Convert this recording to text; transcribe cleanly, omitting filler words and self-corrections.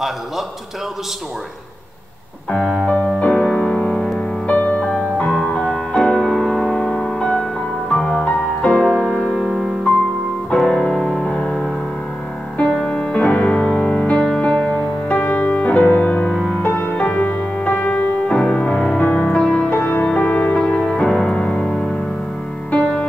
I love to tell the story.